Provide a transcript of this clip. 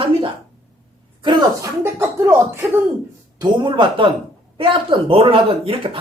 합니다. 그래서 상대 것들을 어떻게든 도움을 받던 빼앗던 뭐를 하던 이렇게.